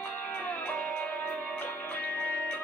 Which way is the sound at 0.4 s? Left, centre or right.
Left.